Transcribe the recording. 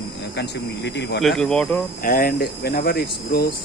Consume little water. Little water. And whenever it grows,